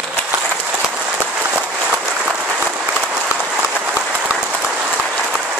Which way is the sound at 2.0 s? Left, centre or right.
Centre.